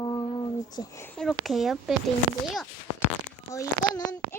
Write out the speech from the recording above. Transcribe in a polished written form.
이제 이렇게 에어패드인데요. 이거는.